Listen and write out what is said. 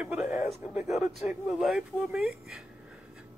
Able to ask him to go to Chick-fil-A for me.